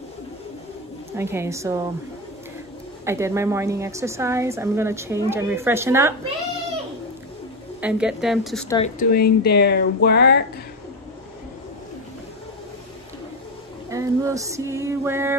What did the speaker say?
Okay, so I did my morning exercise. I'm gonna change and refreshen up and get them to start doing their work. And we'll see where